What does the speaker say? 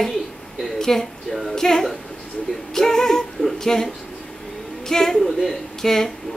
けけけけけけ。